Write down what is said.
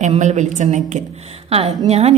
ml വെളിച്ചെണ്ണയ്ക്ക്. ഞാൻ